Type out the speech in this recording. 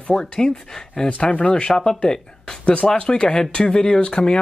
14th, and it's time for another shop update. This last week I had two videos coming